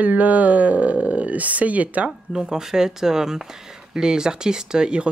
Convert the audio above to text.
Le Seieta, donc en fait les artistes y